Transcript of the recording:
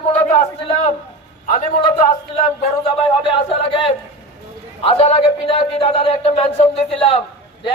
মূলত আসছিলাম গরু জবাই হবে আসার আগে পিনাকি দাদার একটা মেনশন দিয়েছিলাম যে।